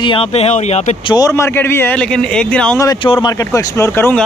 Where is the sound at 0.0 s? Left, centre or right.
Left.